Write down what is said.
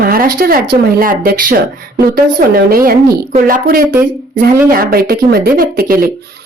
महाराष्ट्र राज्य महिला अध्यक्ष नूतन सोनवणे यांनी कोल्हापूर येथे झालेल्या बैठकीमध्ये व्यक्त केले.